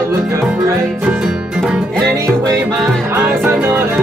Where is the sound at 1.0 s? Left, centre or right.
Centre.